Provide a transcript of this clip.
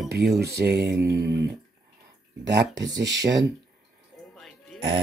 Abusing their position.